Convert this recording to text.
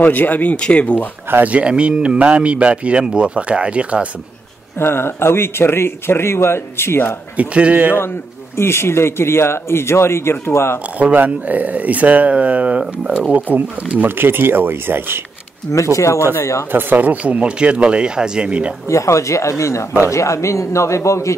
حاجی ئەمین کێ بووە؟ حاجی ئەمین مامی باپیرەم بووە، فەقێ عەلی قاسم. ئەوی کڕیوە چییە؟ ئیتر یان ئیشی لێ کریە، ئیجاری گرتووە؟ قوربان ئیسا وەکو ملکێتی ئەوە ئیساکی. ملکی ئەوانەیە؟ تەسەڕوف و ملکیەت بەڵێ ی حاجی ئەمینە. ی حاجی ئەمینە. حاجی ئەمین ناوێ باوکی.